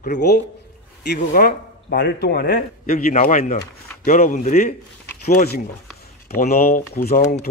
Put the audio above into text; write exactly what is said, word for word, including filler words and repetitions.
그리고 이거가 마를 동안에 여기 나와 있는 여러분들이 주어진 거 번호, 구성,